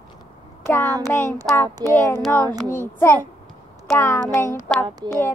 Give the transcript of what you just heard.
Kameň, papier, nožnice. Kameň, papier.